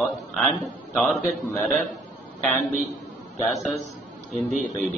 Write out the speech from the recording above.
And target mirror can be gases in the reading.